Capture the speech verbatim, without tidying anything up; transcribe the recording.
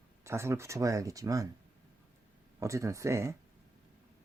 자석을 붙여봐야 알겠지만 어쨌든 쎄.